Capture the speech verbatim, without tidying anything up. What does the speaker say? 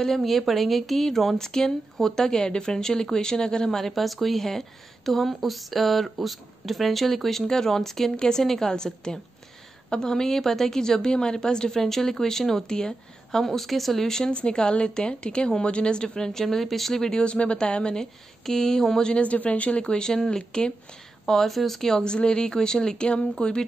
पहले हम ये पढ़ेंगे कि रॉन्स्कियन होता क्या है। डिफरेंशियल इक्वेशन अगर हमारे पास कोई है तो हम उस उस डिफरेंशियल इक्वेशन का रॉन्स्कियन कैसे निकाल सकते हैं। अब हमें ये पता है कि जब भी हमारे पास डिफरेंशियल इक्वेशन होती है हम उसके सॉल्यूशंस निकाल लेते हैं, ठीक है। होमोजेनियस डिफरेंशियल, मैंने पिछली वीडियोस में बताया मैंने कि homogeneous differential equation लिख के और फिर उसकी ऑक्सिलरी इक्वेशन लिख के हम कोई भी।